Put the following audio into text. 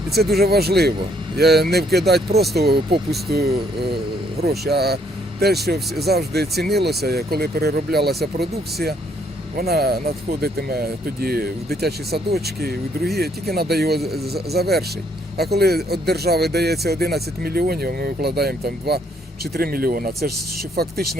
І це дуже важливо. Не вкидати просто попусту гроші, а те, що завжди цінилося, коли перероблялася продукція, вона надходитиме тоді в дитячі садочки, в другі, тільки треба його завершити. А коли від держави дається 11 мільйонів, ми викладаємо там 2 чи 3 мільйони, це ж фактично.